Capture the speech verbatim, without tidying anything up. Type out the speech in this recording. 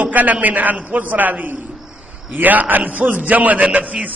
کله من انفس راځي، یا انفس جمع د نفیس.